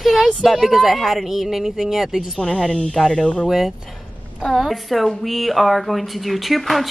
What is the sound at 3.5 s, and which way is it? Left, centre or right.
A woman's voice, centre.